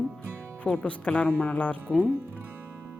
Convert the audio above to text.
ஃபோட்டோஸ்க்கெல்லாம் ரொம்ப நல்லாயிருக்கும்.